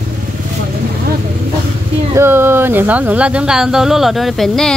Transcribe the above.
Nè nó cũng là chúng ta đâu lúc là đâu bên này.